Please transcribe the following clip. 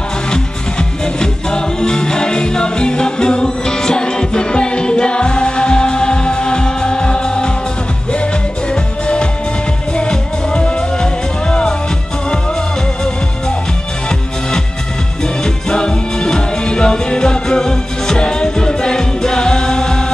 และจะทำให้โลกได้รับรู้ฉันจะเป็นดาว และจะทำให้โลกได้รับรู้ฉันจะเป็นดาว